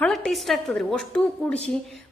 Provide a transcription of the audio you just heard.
ಬಹಳ ಟೇಸ್ಟ್ ಆಗ್ತದೆ ರೀ. ಅಷ್ಟೂ ಕೂಡಿಸಿ.